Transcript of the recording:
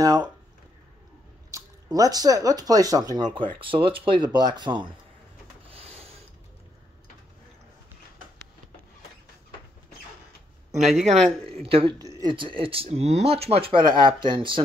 Now, let's play something real quick. So let's play the Blackphone. Now you're gonna, it's much, much better app than